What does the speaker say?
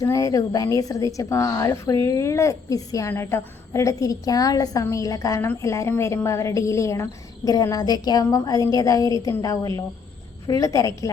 രൂപാന്റിയെ ശ്രദ്ധിച്ചപ്പോൾ ആൾ full ബിസിയാണ് കേട്ടോ. അവരുടെ തിരിക്കാനുള്ള സമയമില്ല. കാരണം എല്ലാവരും വരുമ്പോൾ അവരെ ഡീൽ ചെയ്യണം. ഗൃഹനാഥയൊക്കെ ആകുമ്പം അതിന്റേതായ ഒരു ഇതുണ്ടാവുമല്ലോ. ഫുള്ള് തിരക്കിലാണ്.